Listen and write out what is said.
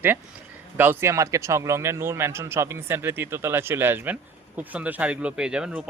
Gausia market সংলগ্ন নূর mansion shopping সেন্টারে তৃতীয়তলায় চলে আসবেন। খুব সুন্দর শাড়িগুলো পেয়ে যাবেন। রূপা।